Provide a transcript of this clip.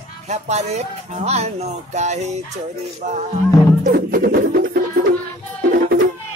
খেপারে খাওয়া নৌকায় চড়িবা।